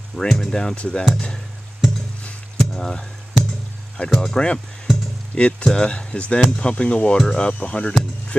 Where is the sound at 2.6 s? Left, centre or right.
Centre.